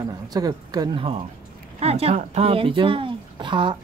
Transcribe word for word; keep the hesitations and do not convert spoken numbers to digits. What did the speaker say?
这个根哈，它它它比较趴。